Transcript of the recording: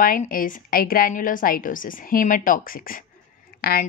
Is agranulocytosis, hematoxics, and